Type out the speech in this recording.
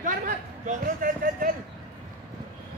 चल चल चल।